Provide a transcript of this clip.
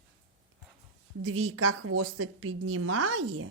Двійка хвостик піднімає.